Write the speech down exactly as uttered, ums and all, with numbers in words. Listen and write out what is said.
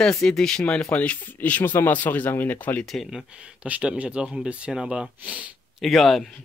Edition, meine Freunde. Ich, ich muss nochmal sorry sagen wegen der Qualität, ne? Das stört mich jetzt auch ein bisschen, aber egal.